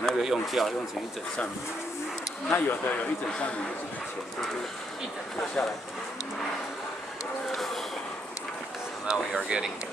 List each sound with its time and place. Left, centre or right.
0.0 s speech: centre
2.5 s speech: left
3.3 s speech: centre
5.6 s speech: centre
7.5 s a sound: centre
9.0 s speech: centre